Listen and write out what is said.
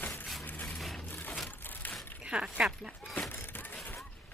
ค่ะกลับละ